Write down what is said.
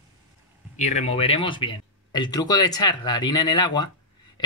Y removeremos bien. El truco de echar la harina en el agua